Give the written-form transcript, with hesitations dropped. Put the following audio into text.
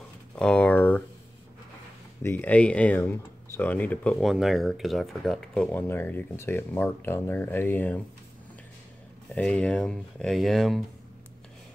Are the AM, so I need to put one there because I forgot to put one there. You can see it marked on there, AM, AM, AM.